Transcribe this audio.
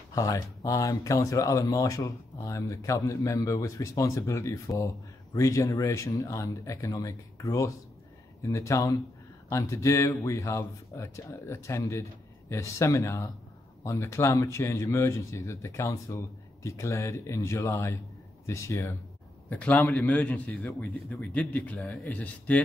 Hi, I'm Councillor Alan Marshall. I'm the Cabinet Member with responsibility for regeneration and economic growth in the town. And today we have attended a seminar on the climate change emergency that the Council declared in July this year. The climate emergency that we did declare is a state